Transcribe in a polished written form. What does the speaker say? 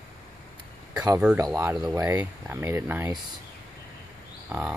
Covered a lot of the way. That made it nice.